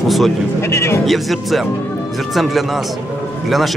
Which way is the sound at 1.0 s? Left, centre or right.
Centre.